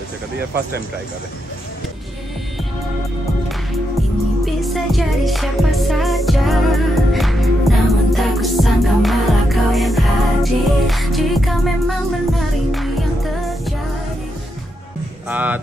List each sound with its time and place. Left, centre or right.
4.6 s music: centre
15.2 s speech: centre